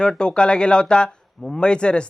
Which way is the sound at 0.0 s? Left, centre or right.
Left.